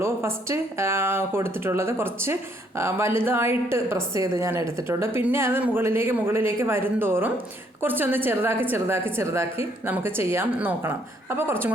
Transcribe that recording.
First കൊടുത്തിട്ടുള്ളത് കുറച്ച് വലുതായിട്ട് പ്രസ് ചെയ്ത് ഞാൻ എടുത്തിട്ടുണ്ട്. പിന്നെ അത് മുകളിലേക്ക് മുകളിലേക്ക് വരുംതോറും കുറച്ചൊന്ന് ചെറുതാക്കി ചെറുതാക്കി ചെറുതാക്കി നമുക്ക് ചെയ്യാൻ നോക്കണം. അപ്പോൾ കുറച്ചും.